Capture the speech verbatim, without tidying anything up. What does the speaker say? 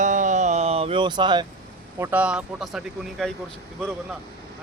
व्यवसाय, पोटा पोटासाठी कोणी काही करू शकते, बरोबर ना?